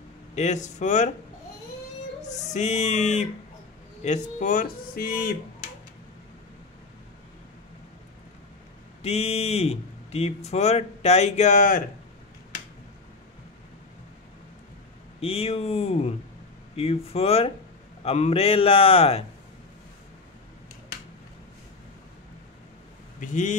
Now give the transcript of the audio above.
S for sheep. S for sheep. T, T for tiger. U, U for umbrella. V.